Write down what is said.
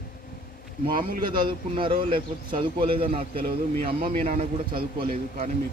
మామూలుగా చదువుకున్నారో లేకపోతే చదువుకోలేదో నాకు తెలియదు. మీ అమ్మ మీ నాన్న కూడా చదువుకోలేదు, కానీ మీ